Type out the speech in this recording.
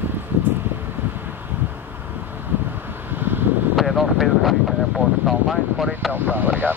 No speed restriction, Air Portugal 948 Delta, obrigado.